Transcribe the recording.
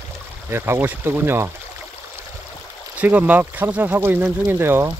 예, 가고 싶더군요. 지금 막 탐색하고 있는 중인데요.